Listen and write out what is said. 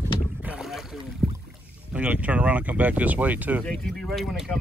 Coming right to him. They're gonna turn around and come back this way too. JT, be ready when they come.